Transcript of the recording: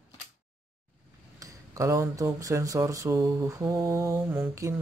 Kalau untuk sensor suhu mungkin